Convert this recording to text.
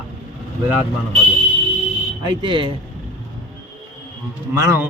విరాజమాన హో గయా. అయితే మనం.